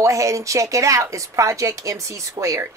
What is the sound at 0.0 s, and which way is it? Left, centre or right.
Speech, right.